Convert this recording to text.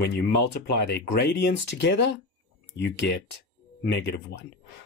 When you multiply their gradients together, you get negative 1.